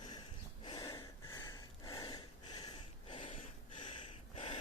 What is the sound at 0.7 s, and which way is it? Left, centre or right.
Gasp, centre.